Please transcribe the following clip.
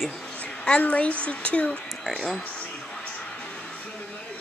I'm lazy too. Are you?